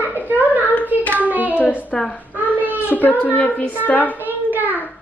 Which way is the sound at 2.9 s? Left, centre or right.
Left.